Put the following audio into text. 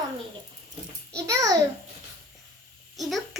ಮಮ್ಮಿಗೆ. ಇದು.